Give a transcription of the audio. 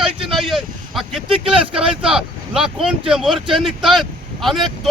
नाहीये. हा किती क्लेश करायचा? लाखोंचे मोर्चे निघतायत अनेक.